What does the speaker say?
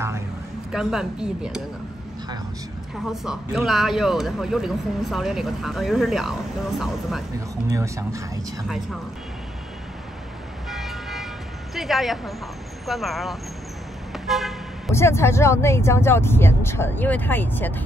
干拌必点，真的太好吃了，太好吃了，有辣油，然后有那个红烧的那个汤，有点料，有种臊子嘛。那个红油香太强了，太强了。这家也很好，关门了。我现在才知道内江叫甜城，因为它以前。